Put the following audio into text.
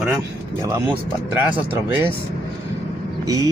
Ahora ya vamos para atrás otra vez. Y